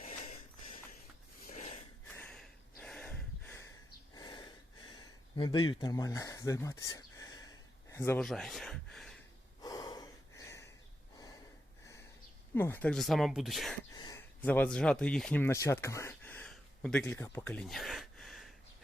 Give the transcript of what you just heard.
Не дають нормально займатися. Заважають. Ну, так же само будуть заважати їхнім нащадкам у декілька поколінь.